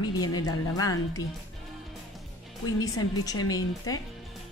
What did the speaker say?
Mi viene dall'avanti, quindi semplicemente.